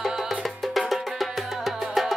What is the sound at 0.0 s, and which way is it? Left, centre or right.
Music, centre.